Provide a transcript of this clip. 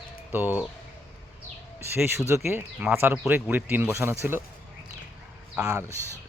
তো সেই সুযোগে মাচার উপরে গুড়ের টিন বসানো ছিল, আর